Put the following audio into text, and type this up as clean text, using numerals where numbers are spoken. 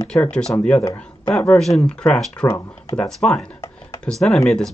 Characters on the other. That version crashed Chrome, but that's fine, because then I made this